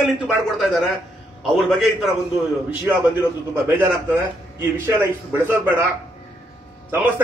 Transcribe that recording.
ನಿಂತು ಮಾಡ್ಕೊಡ್ತಾ ಇದ್ದಾರೆ. ಅವ್ರ ಬಗ್ಗೆ ಈ ತರ ಒಂದು ವಿಷಯ ಬಂದಿರೋದು ತುಂಬಾ ಬೇಜಾರಾಗ್ತದೆ. ಈ ವಿಷಯನ ಇಷ್ಟು ಬೆಳೆಸೋದು ಬೇಡ. ಸಮಸ್ಯೆ.